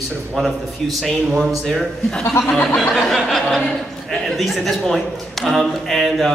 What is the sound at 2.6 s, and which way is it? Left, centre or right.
A man's voice, centre.